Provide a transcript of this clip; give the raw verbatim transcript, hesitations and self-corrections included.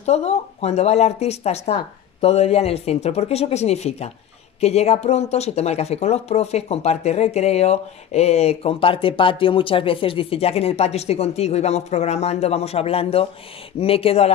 Todo, cuando va el artista, está todo el día en el centro. Porque ¿eso qué significa? Que llega pronto, se toma el café con los profes, comparte recreo, eh, comparte patio. Muchas veces dice, ya que en el patio estoy contigo y vamos programando, vamos hablando, me quedo a la